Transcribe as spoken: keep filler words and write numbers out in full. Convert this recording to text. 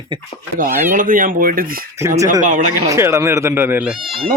കായംകുളത്ത് ഞാൻ പോയിട്ട് വന്നപ്പോ അവിടെ കിടന്നു. കിടന്ന് എടുത്തിട്ട് വന്നല്ലേ? അന്ന്.